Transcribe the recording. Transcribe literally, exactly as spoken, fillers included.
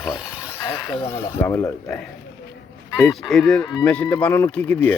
হয়, ঝামেলা হয়ে যায়। এই এদের মেশিনটা বানানো কি কি দিয়ে?